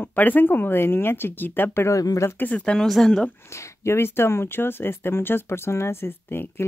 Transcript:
Parecen como de niña chiquita, pero en verdad que se están usando. Yo he visto a muchas personas que